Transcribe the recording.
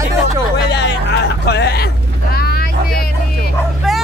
Ay, Nelly.